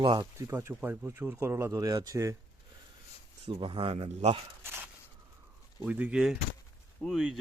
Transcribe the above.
চিপা চোপায় প্রচুর করলা ধরে আছে। সুবহানাল্লাহ। ওইদিকে ওই।